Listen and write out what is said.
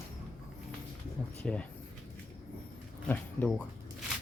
โอเค อ่ะดู